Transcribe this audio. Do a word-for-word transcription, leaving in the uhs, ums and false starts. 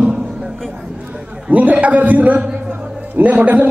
Ñu ngi koy avertir nag ne ko def nañ.